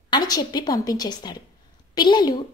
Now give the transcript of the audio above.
అని చెప్పి పంపించేస్తాడు. పిల్లలు.